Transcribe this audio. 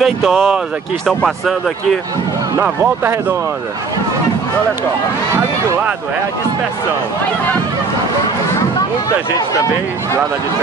Ventosa que estão passando aqui na Volta Redonda. Olha só, ali do lado é a dispersão. Muita gente também lá na dispersão.